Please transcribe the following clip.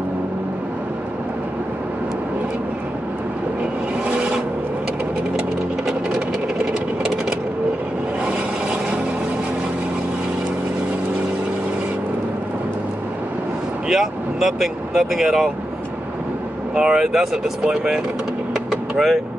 Yeah, nothing, nothing at all. All right, that's a disappointment, right?